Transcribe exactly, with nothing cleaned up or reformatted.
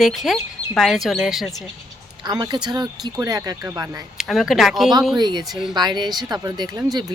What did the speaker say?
দেখে বাইরে চলে এসেছে। আমাকে ছাড়াও কি করে একা একা বানায়, আমি ওকে ডাকি অবাক হয়ে গেছি। আমি বাইরে এসে তারপরে দেখলাম যে।